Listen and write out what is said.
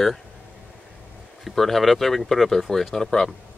If you prefer to have it up there, we can put it up there for you. It's not a problem.